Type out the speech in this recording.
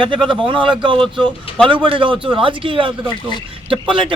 పెద్ద పెద్ద భవనాలకు కావచ్చు, పలుకుబడి కావచ్చు, రాజకీయ కావచ్చు, టిప్పలంటే.